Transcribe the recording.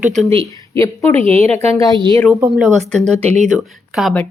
ఎప్పుడు ఏ రకంగా ఏ రూపంలో వస్తుందో తెలీదు. కాబట్టి.